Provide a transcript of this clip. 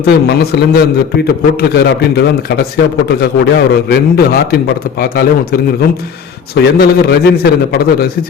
மனசுலேருந்து அந்த ட்வீட்டை போட்டிருக்காரு அப்படின்றது அந்த கடைசியாக போட்டிருக்கக்கூடிய அவர் 2 ஹார்ட்டின் படத்தை பார்த்தாலே உங்களுக்கு தெரிஞ்சிருக்கும். ஸோ எந்த அளவுக்கு ரஜினி சார் இந்த படத்தை ரசித்து